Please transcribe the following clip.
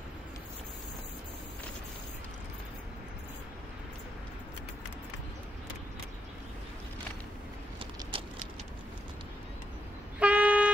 (no speech)